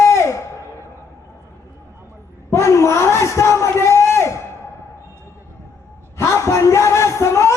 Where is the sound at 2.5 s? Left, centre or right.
Left.